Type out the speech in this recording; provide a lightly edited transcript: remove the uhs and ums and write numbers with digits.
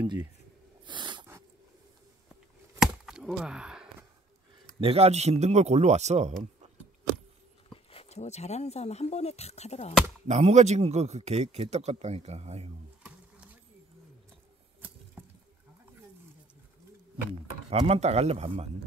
우와. 내가 아주 힘든 걸 골라왔어. 저거 잘하는 사람은 한 번에 탁 하더라. 나무가 지금 개떡 같다니까. 아유. 반만 따갈래, 반만.